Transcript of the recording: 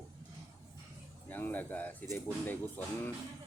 หยังแล้วก็สิได้บุญได้กุศล